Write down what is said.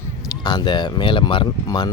அந்த மேலே.